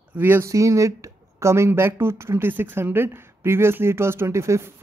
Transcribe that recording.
We have seen it coming back to 2600. Previously it was